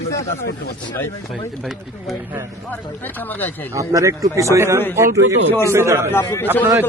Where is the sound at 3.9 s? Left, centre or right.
Right.